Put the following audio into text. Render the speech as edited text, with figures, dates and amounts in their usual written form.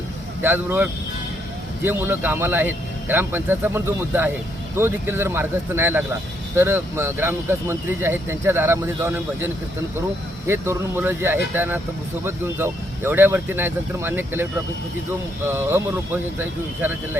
त्याचबरोबर जे मुलं कामाला आहेत, ग्रामपंचायतचा पण जो मुद्दा आहे तो देखील जर मार्गस्थ नाही लागला तर ग्रामविकास मंत्री जे आहेत त्यांच्या दारामध्ये जाऊन आम्ही भजन कीर्तन करू. हे तरुण मुलं जे आहेत त्यांना सोबत घेऊन जाऊ. एवढ्यावरती नाही झालं तर मान्य कलेक्टर ऑफिसमध्ये जो अमरण उपोषणाचा जो इशारा दिला.